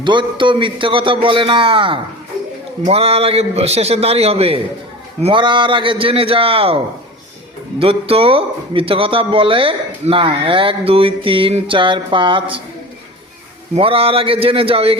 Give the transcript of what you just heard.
দৈত্য মিথ্যে কথা বলে না। মরার আগে শেষে দাঁড়ি হবে। মরার আগে জেনে যাও, দৈত্য মিথ্যে কথা বলে না। 1 2 3 4 5। মরার আগে জেনে যাও।